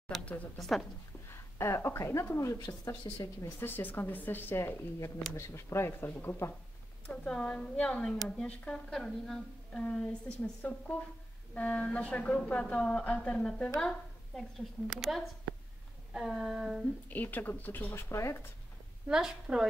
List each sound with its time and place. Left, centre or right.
0.2 s a woman's voice: centre
0.6 s a sound: centre
1.6 s speech: left
3.1 s speech: left
3.4 s a woman's voice: left
7.1 s a woman's voice: centre
13.7 s speech: centre
15.0 s a sound: centre
17.1 s a woman's voice: left
19.0 s a woman's voice: centre